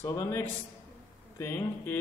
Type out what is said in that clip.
So the next thing